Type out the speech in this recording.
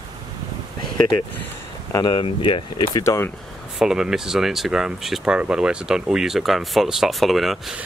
And yeah, if you don't follow my missus on Instagram, she's private by the way, so don't all use it, go and start following her.